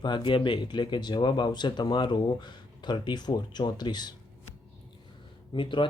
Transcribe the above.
ભાગ્યા 2, એટલે કે જવાબ આવશે તમારો 34, 34. મિત્રો.